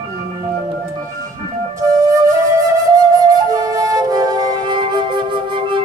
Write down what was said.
(no speech)